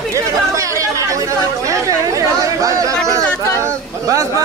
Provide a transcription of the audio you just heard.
बस।